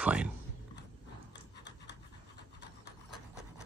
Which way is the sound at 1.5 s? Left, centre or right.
Left.